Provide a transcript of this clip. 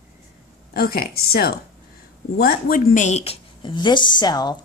Okay, so what would make this cell